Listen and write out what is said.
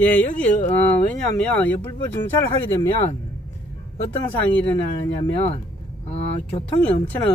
예, 여기 왜냐하면 불법 정차를 하게 되면 어떤 상황이 일어나느냐면 교통이 엄청난.